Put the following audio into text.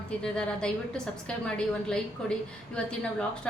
ಮಾಡ್ತಿದ್ದಾರ, ದಯವಿಟ್ಟು ಸಬ್ಸ್ಕ್ರೈಬ್ ಮಾಡಿ, ಒಂದು ಲೈಕ್ ಕೊಡಿ. ಇವತ್ತಿನ ವ್ಲಾಗ್.